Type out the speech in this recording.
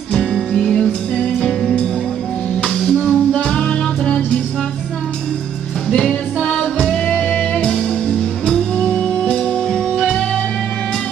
Tudo que eu sei não dá pra disfarçar. Dessa vez.